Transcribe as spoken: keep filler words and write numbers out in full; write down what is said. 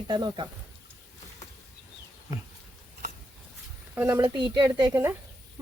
കിട്ടാൻ നോക്കാം. അപ്പം നമ്മൾ തീറ്റ എടുത്തേക്കുന്ന.